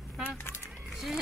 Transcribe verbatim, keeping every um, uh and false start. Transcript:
啊。